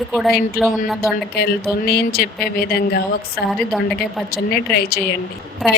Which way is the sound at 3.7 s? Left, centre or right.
Centre.